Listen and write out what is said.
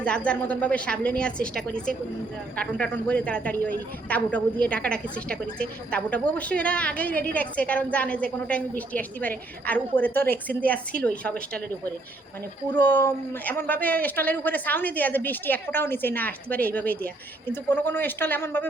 যার যার মতন ভাবে সামলে নেওয়ার চেষ্টা করেছে, কার্টুন টাটুন ভরে তাড়াতাড়ি ওই তাঁবু টাবু দিয়ে ঢাকাঢাকির চেষ্টা করেছে। তাঁবু টাবু অবশ্যই এরা আগেই রেডি রাখছে, কারণ জানে যে কোনো টাইমে বৃষ্টি আসতে পারে। আর উপরে তো রেক্সিন দেওয়া ছিলই সব স্টলের উপরে, মানে পুরো এমনভাবে স্টলের উপরে ছাউনি দেওয়া যে বৃষ্টি এক ফোঁটাও নিচে না আসতে পারে, এইভাবেই দেওয়া। কিন্তু কোনো কোনো স্টল এমনভাবে।